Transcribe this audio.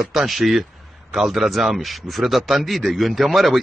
Şeyi kaldıracağımış. Müfredattan değil de yöntem var ya bu.